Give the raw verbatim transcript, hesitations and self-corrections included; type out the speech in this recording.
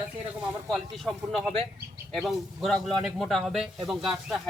এরকম আমার কোয়ালিটি সম্পূর্ণ হবে এবং গোড়াগুলো অনেক মোটা হবে এবং গাছটা।